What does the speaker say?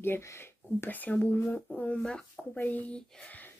Bien, vous passez un bon moment en ma compagnie.